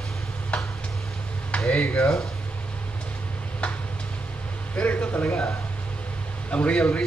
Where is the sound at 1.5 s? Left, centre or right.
Left.